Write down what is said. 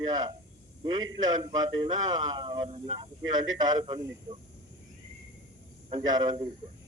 சரியா? வீட்டுல வந்து பாத்தீங்கன்னா ஒரு 5 வண்டி டாரஸ் வந்து நிற்கும், 5-6 வண்டி நிற்கும்.